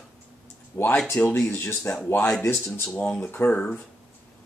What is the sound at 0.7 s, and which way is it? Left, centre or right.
Speech, left.